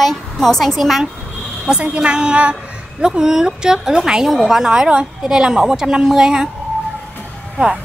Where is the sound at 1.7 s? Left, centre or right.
Centre.